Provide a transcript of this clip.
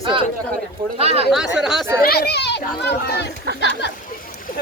हा सर, हा सर.